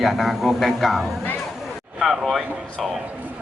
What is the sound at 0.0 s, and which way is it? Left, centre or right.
Speech, centre.